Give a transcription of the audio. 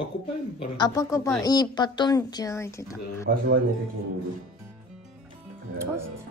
Покупаем барана. А покупаем и потом делаете так. Да. Пожелания какие-нибудь?